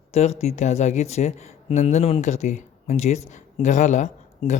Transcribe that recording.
तर ती त्या जागेचे नंदनवन करते, म्हणजेच घराला.